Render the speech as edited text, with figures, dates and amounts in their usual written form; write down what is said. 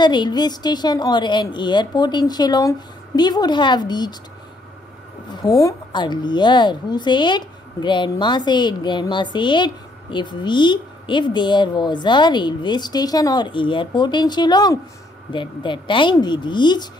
Railway station or an airport in Shillong, we would have reached home earlier. Who said? Grandma said. Grandma said, if there was a railway station or airport in Shillong, that time we reach